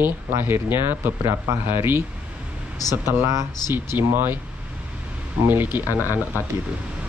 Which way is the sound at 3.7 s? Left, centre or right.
Right.